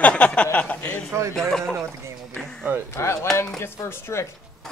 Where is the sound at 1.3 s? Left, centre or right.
Centre.